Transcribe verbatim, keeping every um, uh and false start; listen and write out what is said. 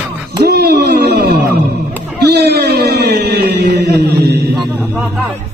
Zero.